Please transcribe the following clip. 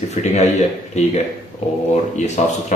Fitting आई है, ठीक है, और ये साफ़ सुथरा।